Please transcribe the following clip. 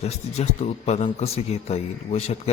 जास्तीत जास्त उत्पादन कसे घेता येईल व शेतकऱ्यांना.